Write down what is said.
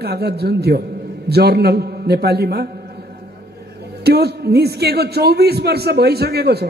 कागज जुन थियो जर्नल नेपालीमा, त्यो निस्केको 24 वर्ष भइसकेको छ।